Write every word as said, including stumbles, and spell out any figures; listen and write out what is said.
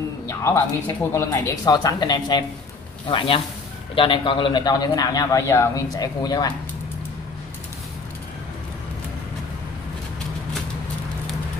Nhỏ và Nguyên sẽ khui con lưng này để so sánh cho anh em xem các bạn nha, để cho anh em coi con lưng này to như thế nào nha. Và bây giờ Nguyên sẽ khui nha các bạn.